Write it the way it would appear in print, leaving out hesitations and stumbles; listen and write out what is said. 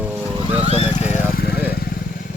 ದೇವಸ್ಥಾನಕ್ಕೆ ಆದಮೇಲೆ.